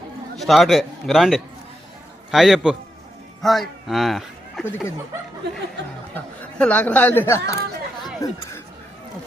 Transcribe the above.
Start గ్రాండి, hi చెప్పు. Hi. కొద్ది కొద్ది నాకు రాలే.